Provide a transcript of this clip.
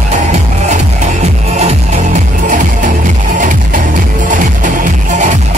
(no speech)